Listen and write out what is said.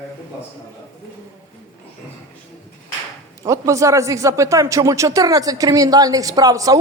Будь ласка. От ми зараз їх запитаємо, чому 14 кримінальних справ.